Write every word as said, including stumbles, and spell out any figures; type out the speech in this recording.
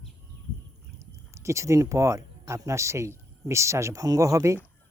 কিছুদিন পর আপনার সেই বিশ্বাস ভঙ্গ হবে।